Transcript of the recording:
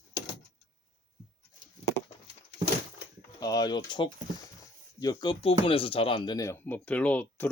아, 요 촉, 요 끝부분에서 잘 안 되네요. 뭐 별로.